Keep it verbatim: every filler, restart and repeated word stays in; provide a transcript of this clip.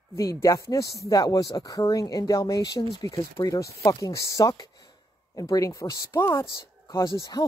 The deafness that was occurring in Dalmatians because breeders fucking suck, and breeding for spots causes health.